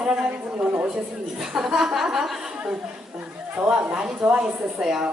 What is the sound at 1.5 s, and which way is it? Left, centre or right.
Speech, centre.